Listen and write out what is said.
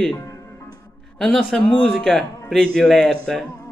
A nossa música predileta.